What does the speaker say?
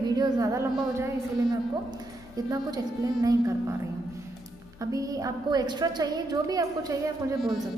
Video ज़्यादा लंबा हो जाए इसीलिए मैं आपको इतना कुछ एक्सप्लेन नहीं कर पा रही हूँ। अभी आपको एक्स्ट्रा चाहिए, जो भी आपको चाहिए आप मुझे बोल सकते।